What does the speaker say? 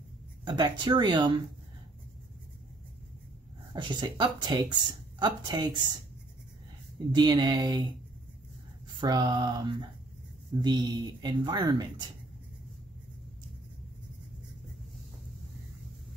A bacterium, I should say uptakes DNA from the environment.